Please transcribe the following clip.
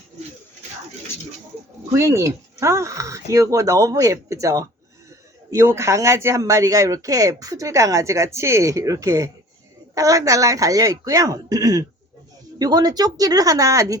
고객님, 아, 이거 너무 예쁘죠? 이 강아지 한 마리가 이렇게 푸들 강아지 같이 이렇게 딸랑딸랑 달려 있고요. 요거는 조끼를 하나.